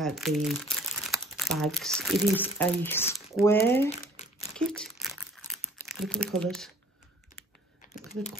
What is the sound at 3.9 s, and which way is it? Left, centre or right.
Crumpling, centre.